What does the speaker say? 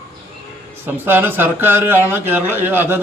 സംസ്ഥാന സർക്കാരാണ് കേരള അതത്.